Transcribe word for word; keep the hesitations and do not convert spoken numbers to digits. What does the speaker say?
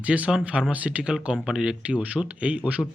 Jason pharmaceutical কোম্পানির একটি ওষুধ। এই ওষুধ।